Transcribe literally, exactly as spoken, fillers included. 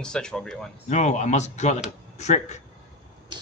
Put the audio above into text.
Search for grade one. No, I must guard like a prick.